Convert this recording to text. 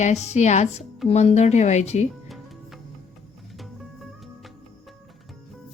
गॅसची आच मंद ठेवायची.